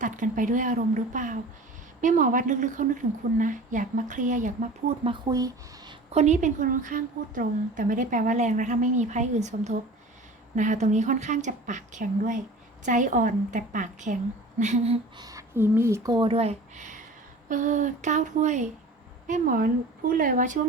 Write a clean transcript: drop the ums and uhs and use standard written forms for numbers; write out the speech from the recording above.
ตัดกันไปด้วยอารมณ์หรือเปล่า แม่หมอวัดลึกๆเขานึกถึงคุณนะ อยากมาเคลียร์อยากมาพูดมาคุย คนนี้เป็นคนค่อนข้างพูดตรง แต่ไม่ได้แปลว่าแรงนะถ้าไม่มีไพ่อื่นสมทบ นะคะ ตรงนี้ค่อนข้างจะปากแข็งด้วย ใจอ่อนแต่ปากแข็ง มีอีโก้ด้วย เออเก้าถ้วย แม่หมอพูดเลยว่าช่วง